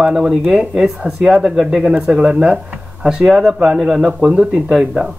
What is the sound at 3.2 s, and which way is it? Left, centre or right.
Speech, centre.